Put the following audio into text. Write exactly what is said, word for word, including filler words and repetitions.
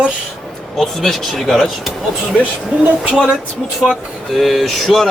otuz beş kişilik araç. otuz beş. Bunda tuvalet, mutfak. Ee, şu an